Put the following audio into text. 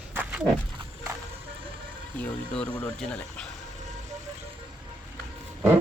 ఈ డోర్ కూడా ఒరిజినలే.